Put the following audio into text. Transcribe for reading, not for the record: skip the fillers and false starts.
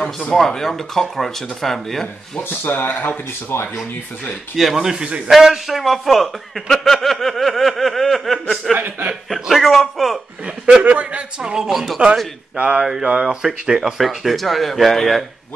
I'm a survivor. I'm the cockroach in the family, yeah? Yeah. What's helping you survive? Your new physique? Yeah, my new physique. Hey, see my foot. Look at my foot. Did you break that toe or what, Dr. Chin? No, I fixed it. I fixed it. Did you? Yeah.